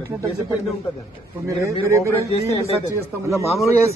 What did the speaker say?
చెప్పండి. ఇప్పుడు మీరు సెర్చ్ చేస్తాము. మామూలుగా.